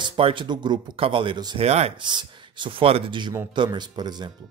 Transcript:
Parte do grupo Cavaleiros Reais. Isso fora de Digimon Tamers, por exemplo.